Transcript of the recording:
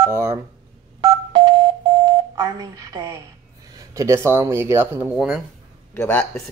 Arm. Arming stay. To disarm when you get up in the morning, go back to